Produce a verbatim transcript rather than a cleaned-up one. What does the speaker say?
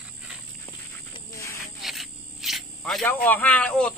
มาเย้าออกห้างเลยโอ้